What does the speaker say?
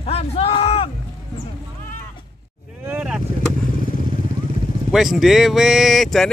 Langsung. Wis dhewe jane.